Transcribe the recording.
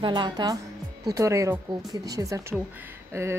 2 lata, półtorej roku, kiedy się zaczął.